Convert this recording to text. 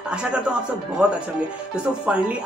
आशा करता हूँ आप सब बहुत अच्छे होंगे। दोस्तों फाइनली।